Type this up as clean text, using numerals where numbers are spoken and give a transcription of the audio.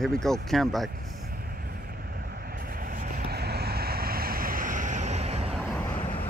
Here we go, cam back.